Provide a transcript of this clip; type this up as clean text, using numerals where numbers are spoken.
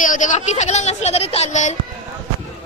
येऊ दे, बाकी सगळं नसलं तरी चालेल.